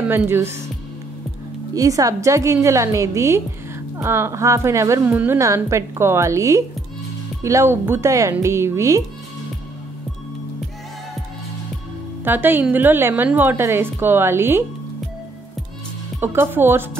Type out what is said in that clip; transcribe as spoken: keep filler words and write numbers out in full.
Lemon juice. ఈ సబ్జా గింజలు అనేది half an hour ముందు నానపెట్టుకోవాలి. ఇలా ఉబ్బుతాయండి ఇవి. తర్వాత ఇందులో లెమన్ వాటర్ వేసుకోవాలి. ఒక ఫోర్.